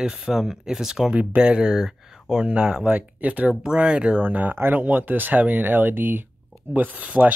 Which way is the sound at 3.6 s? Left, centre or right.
Centre.